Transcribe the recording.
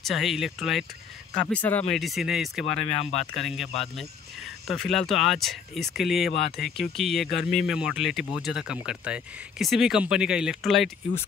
अच्छा है इलेक्ट्रोलाइट। काफ़ी सारा मेडिसिन है, इसके बारे में हम बात करेंगे बाद में। तो फ़िलहाल तो आज इसके लिए बात है क्योंकि ये गर्मी में मोर्टेलिटी बहुत ज़्यादा कम करता है। किसी भी कंपनी का इलेक्ट्रोलाइट यूज़।